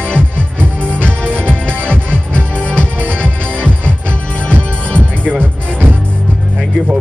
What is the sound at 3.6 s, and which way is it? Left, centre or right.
Music, left.